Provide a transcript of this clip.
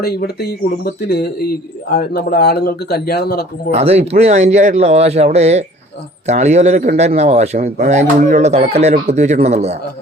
ഇവിടുത്തെ ഈ കുടുംബത്തില് ഈ നമ്മുടെ ആണുങ്ങൾക്ക് കല്യാണം നടക്കുമ്പോൾ അത് ഇപ്പോഴും അതിന്റെതായിട്ടുള്ള അവകാശം അവിടെ താളിയോലൊക്കെ ഉണ്ടായിരുന്ന അവകാശം ഇപ്പോൾ അതിന്റെ ഉള്ളിലുള്ള തളക്കല്ലേലൊക്കെ കുത്തി വെച്ചിട്ടുണ്ടെന്നുള്ളതാണ്.